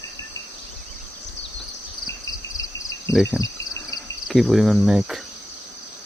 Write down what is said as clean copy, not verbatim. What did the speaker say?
দেখেন কি পরিমাণ মেঘ।